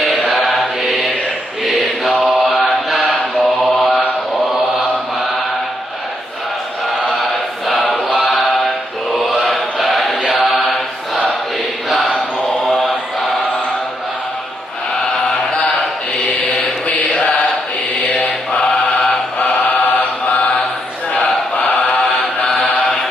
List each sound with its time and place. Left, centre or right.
0.0 s mantra: centre
7.7 s choir: centre
8.3 s a sound: centre
9.1 s chant: centre
10.3 s mantra: centre
11.9 s chant: centre
12.6 s mantra: centre
16.9 s chant: left
18.0 s chant: left
21.6 s mantra: left